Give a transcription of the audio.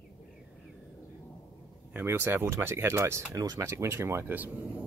And we also have automatic headlights and automatic windscreen wipers.